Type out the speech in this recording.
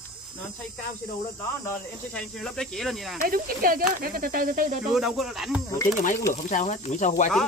Nên xây cao xây đồ lên đó, nên em sẽ xây lớp đá chỉ lên vậy nè. Ê, đúng 9 giờ chưa? Để từ từ từ từ từ. Chưa đâu có đánh. 9 giờ mấy cũng được, không sao hết. Miễn sao qua 9.